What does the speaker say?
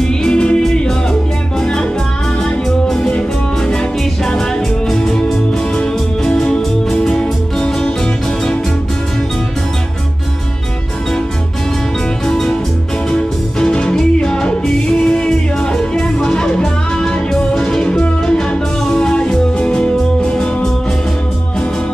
Iyo tiempo na kaa yu, ndiku ña kixa va yu. Iyo tiempo na kaa yu, ndiku ña ndoo va yu.